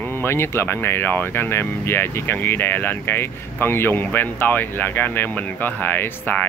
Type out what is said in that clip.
Mới nhất là bản này rồi, các anh em về chỉ cần ghi đè lên cái phân dùng Ventoy là các anh em mình có thể xài.